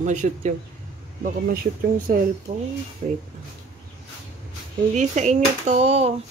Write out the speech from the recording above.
Baka ma-shoot yung cellphone. Wait. Hindi sa inyo to.